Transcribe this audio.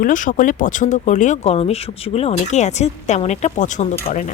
এগুলো সকলে পছন্দ করলেও গরমের সবজিগুলো অনেকেই আছে তেমন একটা পছন্দ করে না।